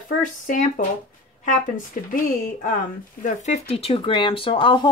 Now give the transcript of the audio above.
First sample happens to be the 52 grams, so I'll